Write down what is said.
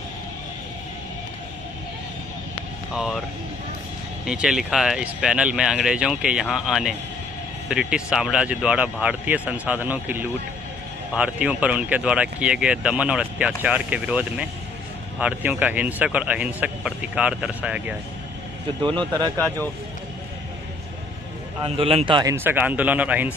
और नीचे लिखा है इस पैनल में अंग्रेज़ों के यहाँ आने, ब्रिटिश साम्राज्य द्वारा भारतीय संसाधनों की लूट, भारतीयों पर उनके द्वारा किए गए दमन और अत्याचार के विरोध में भारतीयों का हिंसक और अहिंसक प्रतिकार दर्शाया गया है। जो दोनों तरह का जो आंदोलन था, हिंसक आंदोलन और अहिंसक।